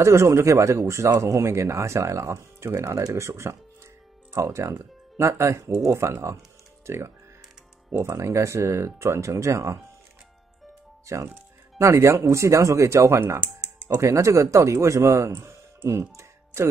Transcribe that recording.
那这个时候我们就可以把这个武士刀从后面给拿下来了啊，就可以拿在这个手上。好，这样子。那哎，我握反了啊，这个握反了，应该是转成这样啊，这样子。那你武器两手可以交换拿。OK，那这个到底为什么？这个。